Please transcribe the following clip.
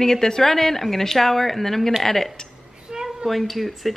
Gonna get this run in, I'm gonna shower, and then I'm gonna edit. Going to sit